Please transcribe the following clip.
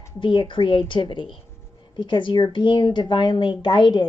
via creativity, because you're being divinely guided.